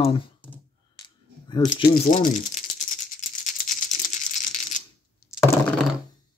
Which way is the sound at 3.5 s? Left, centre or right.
Left.